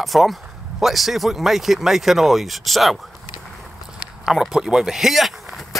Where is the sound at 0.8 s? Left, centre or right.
Centre.